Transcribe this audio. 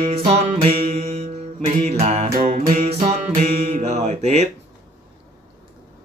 Son mi, mi là đô mi son mi. Rồi tiếp.